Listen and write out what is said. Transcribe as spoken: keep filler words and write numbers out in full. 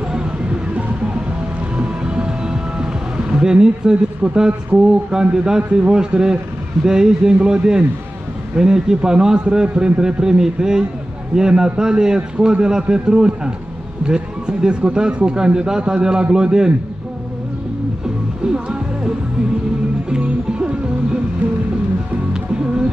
Veniți să discutați cu candidații voștri de aici, din Glodeni. În echipa noastră, printre primii trei, e Natalia Ețco de la Petrunea. Veniți să discutați cu candidata de la Glodeni.